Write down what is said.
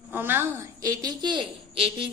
ওমা, এদিকে। এটি।